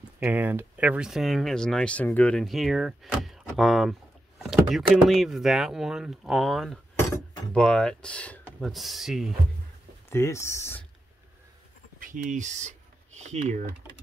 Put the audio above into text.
And everything is nice and good in here. You can leave that one on, but let's see, this piece here.